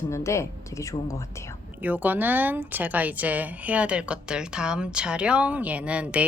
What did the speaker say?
듣는데 되게 좋은 것 같아요. 요거는 제가 이제 해야 될 것들 다음 촬영, 얘는.